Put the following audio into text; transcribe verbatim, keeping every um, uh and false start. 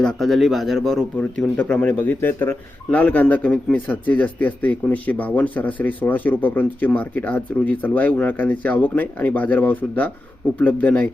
दाखल झाली. बाजारभाव प्रति क्विंटलप्रमाणे बघितले तर लाल कांदा कमीत कमी सातशे, जास्तीत जास्त एकोणीसशे बावन्न, सरासरी सोळाशे रुपयापर्यंतचे मार्केट आज रोजी चालू आहे. उन्हाळा कांद्याची आवक नाही आणि बाजारभावसुद्धा उपलब्ध नाही.